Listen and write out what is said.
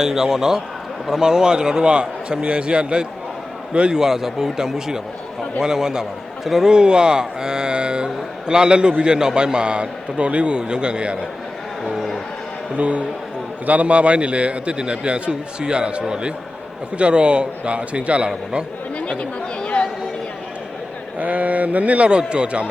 ယူတာပေါ့နော်ပထမတော့ကကျွန်တော်တို့ကချန်ပီယံဆုကလက်လွှဲယူရတာဆိုတော့ပိုတန်ဖိုးရှိတာပေါ့။ဟုတ်ဝမ်းလည်းဝမ်းသာပါတယ်ကျွန်တော်တို့ကဖလားလက်လွတ်ပြီးတဲ့နောက်ပိုင်းမှာတော်တော်လေးကိုရုန်းကန်ခဲ့ရတယ်ဟိုဘလို့ကစားသမားပိုင်းတွေလည်းအသစ်တွေနဲ့ပြန်စုစည်းရတာဆိုတော့လေအခုကျတော့ဒါအချိန်ကျလာတာပေါ့နော်။ ဘယ်နှစ်နှစ်နေမှပြန်ရတာလို့ပြောရလဲ။ 2နှစ်လောက်တော့ကြော်ကြမယ်။